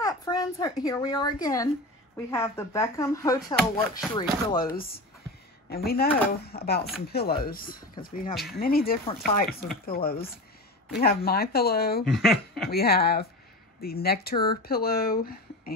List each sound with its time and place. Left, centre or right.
0.0 s a sound: centre
0.8 s speech: centre
5.7 s speech: left
12.1 s speech: centre
12.6 s speech: left